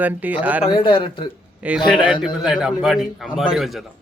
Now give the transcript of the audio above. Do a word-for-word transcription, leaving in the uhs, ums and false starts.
അത് പഴയ ഡയറക്ടർ. ഏത്? അമ്പാടി അമ്പാടി വലിച്ചതാ.